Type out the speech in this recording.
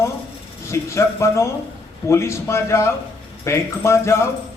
શિક્ષક બનો, પોલીસમાં જાઓ, બેંકમાં જાઓ.